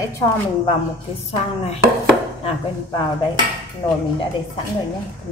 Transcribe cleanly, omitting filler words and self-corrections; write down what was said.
Hãy cho mình vào một cái xoong này, quên, vào đây nồi mình đã để sẵn rồi nhé.